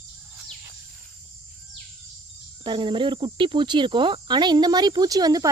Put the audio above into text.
பாருங்க, இந்த மாதிரி ஒரு குட்டி பூச்சி இருக்கும். ஆனால் இந்த மாதிரி பூச்சி வந்து